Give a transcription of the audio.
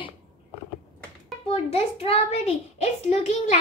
Put the strawberry. It's looking like.